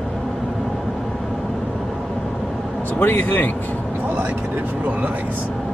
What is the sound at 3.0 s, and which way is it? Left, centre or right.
Speech, left.